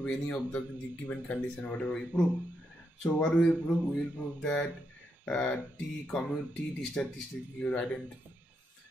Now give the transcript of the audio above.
Any of the given condition, whatever you prove. So what we will prove? We will prove that T commute T, T star T star equal identity.